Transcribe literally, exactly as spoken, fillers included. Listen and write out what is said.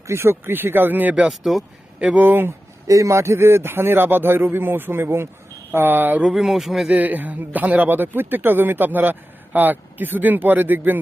কৃষক কৃষিকাজ নিয়ে ব্যস্ত এবং এই মাঠে যে ধানের আবাদ হয় রবি মৌসুম এবং আহ, রবি মৌসুমে যে ধানের আবাদ হয়, প্রত্যেকটা জমিতে আপনারা আহ, কিছুদিন পরে দেখবেন।